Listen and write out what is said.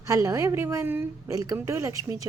Hello everyone, welcome to Lakshmi.